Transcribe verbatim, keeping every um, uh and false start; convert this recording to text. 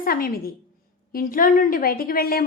సమయం ఇది. ఇంట్లో నుండి బయటికి వెళ్ళే.